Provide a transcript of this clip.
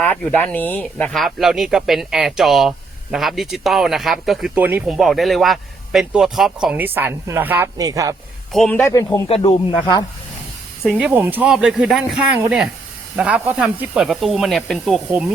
ร์ทอยู่ด้านนี้นะครับแล้วนี่ก็เป็นแอร์จอนะครับดิจิตอลนะครับก็คือตัวนี้ผมบอกได้เลยว่าเป็นตัวท็อปของนิสสันนะครับนี่ครับพรมได้เป็นพรมกระดุมนะครับ สิ่งที่ผมชอบเลยคือด้านข้างเขาเนี่ยนะครับเขาทำที่เปิดประตูมาเนี่ยเป็นตัวโครเมี